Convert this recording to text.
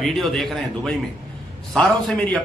Video देख रहे हैं दुबई में, सारों से मेरी।